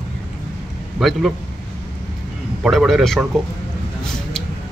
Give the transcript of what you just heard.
भाई तुम लोग बड़े बड़े रेस्टोरेंट को।